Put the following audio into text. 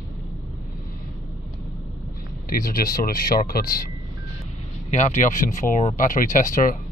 These are just sort of shortcuts. You have the option for battery tester.